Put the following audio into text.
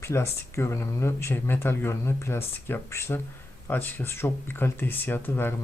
Plastik görünümlü, metal görünümlü plastik yapmışlar. Açıkçası çok bir kalite hissiyatı vermiyor.